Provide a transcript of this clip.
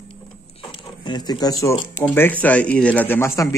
En este caso convexa y de las demás también.